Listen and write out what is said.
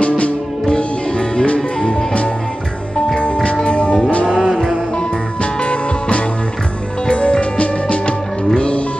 With me. La da. Love.